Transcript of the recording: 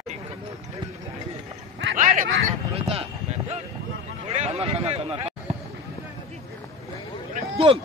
Goal.